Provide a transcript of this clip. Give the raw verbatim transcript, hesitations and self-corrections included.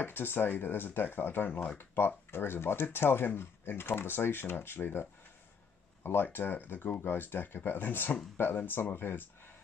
Like to say that there's a deck that I don't like, but there isn't. But I did tell him in conversation actually that I liked uh, the Ghoulguy's deck better than some better than some of his.